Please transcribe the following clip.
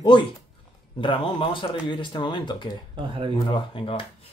¡Uy! Ramón, vamos a revivir este momento. ¿Qué? Vamos a revivir. Bueno, va, venga, va.